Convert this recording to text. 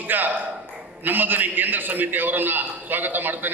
ನಮ್ಮ ಧ್ವನಿ ಕೇಂದ್ರ ಸಮಿತಿ ಅವರನ್ನ ಸ್ವಾಗತ ಮಾಡ್ತೇನೆ.